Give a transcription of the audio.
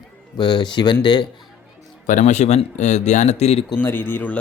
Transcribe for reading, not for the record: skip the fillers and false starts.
ശിവന്റെ പരമശിവൻ ധ്യാനത്തിലിരിക്കുന്ന രീതിയിലുള്ള.